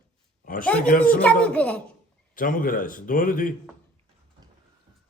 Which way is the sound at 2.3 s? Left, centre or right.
Left.